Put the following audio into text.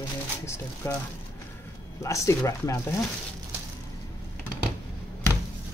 है इस टाइप का प्लास्टिक रैप में आता है।